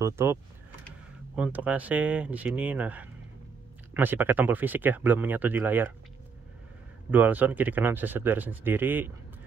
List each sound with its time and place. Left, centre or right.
0.0 s speech: centre
7.1 s speech: centre